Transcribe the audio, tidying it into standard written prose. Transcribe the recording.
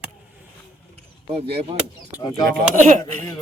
Jaipal.